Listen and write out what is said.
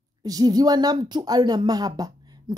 Djiviwa na mtru alo na mahaba. Mtru